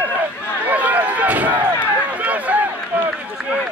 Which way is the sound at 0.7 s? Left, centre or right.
Right.